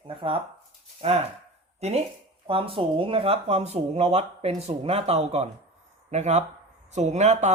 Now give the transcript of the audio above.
นะครับ ทีนี้ความสูงนะครับ ความสูงเราวัดเป็นสูงหน้าเตาก่อน นะครับ สูงหน้าเตา